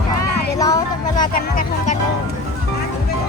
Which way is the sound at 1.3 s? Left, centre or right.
Left.